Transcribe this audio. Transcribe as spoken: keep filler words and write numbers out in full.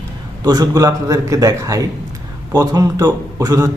তো ওষুধগুলো আপনাদেরকে দেখাই। প্রথম তো ওষুধ।